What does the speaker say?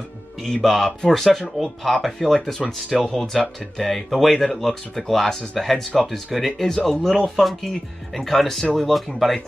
Bebop. For such an old pop, I feel like this one still holds up today. The way that it looks with the glasses, the head sculpt is good. It is a little funky and kind of silly looking, but I